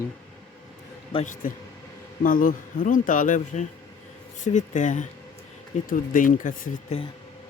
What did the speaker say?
Бачите, мало ґрунту, але вже цвіте. І тут динька цвіте.